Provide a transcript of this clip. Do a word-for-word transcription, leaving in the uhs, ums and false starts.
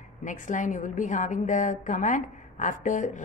Next line you will be having the command. After.